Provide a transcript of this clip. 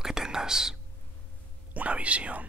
Que tengas una visión.